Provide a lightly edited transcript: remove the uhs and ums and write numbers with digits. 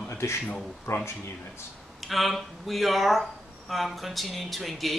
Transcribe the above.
Additional branching units? We are continuing to engage.